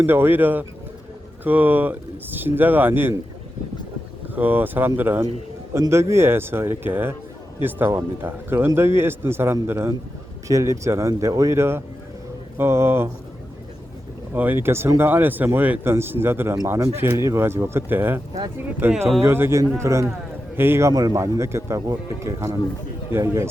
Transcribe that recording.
근데 오히려 그 신자가 아닌 그 사람들은 언덕 위에서 이렇게 있었다고 합니다. 그 언덕 위에 있었던 사람들은 피해를 입지 않았는데 오히려 이렇게 성당 안에서 모여있던 신자들은 많은 피해를 입어가지고 그때 어떤 종교적인 그런 회의감을 많이 느꼈다고 이렇게 하는 이야기가.